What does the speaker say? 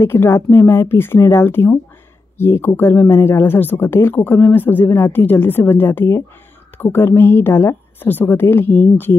लेकिन रात में मैं पीस के नहीं डालती हूँ। ये कुकर में मैंने डाला सरसों का तेल। कुकर में मैं सब्ज़ी बनाती हूँ, जल्दी से बन जाती है। तो कुकर में ही डाला सरसों का तेल, हींग, जीरा।